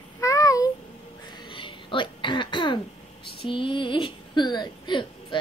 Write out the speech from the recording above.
Hi. Oh, she looks.